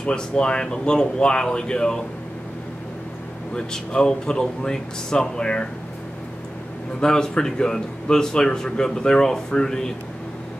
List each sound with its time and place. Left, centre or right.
0.0 s a man's voice: centre
3.5 s a man's voice: centre
7.0 s a man's voice: centre